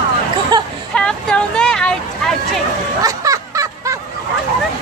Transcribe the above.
Have donut, I drink.